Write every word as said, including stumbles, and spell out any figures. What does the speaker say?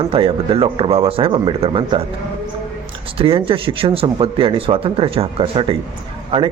याबद्दल डॉक्टर बाबासाहेब आंबेडकर म्हणतात, स्त्रियांच्या शिक्षण, संपत्ती आणि स्वातंत्र्याच्या हक्कासाठी अनेक.